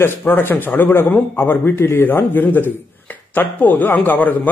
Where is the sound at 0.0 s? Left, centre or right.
Left.